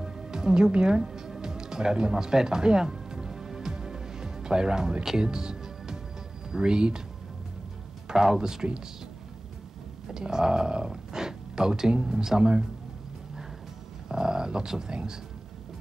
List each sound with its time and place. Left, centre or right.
0.0 s music: centre
6.5 s speech: centre
8.1 s speech: centre
10.0 s speech: centre
14.0 s a sound: centre